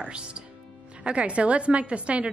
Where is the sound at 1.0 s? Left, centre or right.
Right.